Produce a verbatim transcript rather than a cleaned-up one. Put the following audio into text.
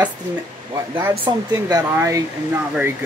Estimate, that's something that I am not very good.